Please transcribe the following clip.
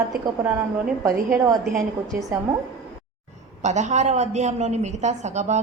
కార్తీక పురాణంలోని 17వ అధ్యాయానికి వచ్చేసాము. 16వ అధ్యాయంలోని మిగతా సగభాగం.